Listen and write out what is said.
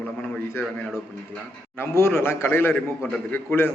மூலமாக நம்ம ஈஸியாக வெங்காயம் நடவு பண்ணிக்கலாம். நம்ம ஊர்லலாம் களைகளை ரிமூவ் பண்ணுறதுக்கு கூலி.